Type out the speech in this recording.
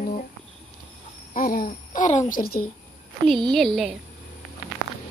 ആരാ സംസാരിച്ചേ? ലില്ലിയല്ലേ?